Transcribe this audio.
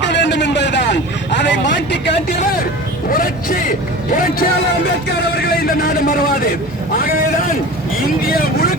வேண்டும் என்பதுதான். அதை மாட்டி காட்டியவர் புரட்சியாளர் அம்பேத்கர் அவர்களை இந்த நாடு மறவாது. ஆகவேதான் இந்திய முழுக்க.